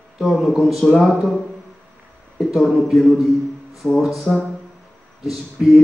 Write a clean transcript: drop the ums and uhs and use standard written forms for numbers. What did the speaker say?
Torno consolato e torno pieno di forza, di spirito.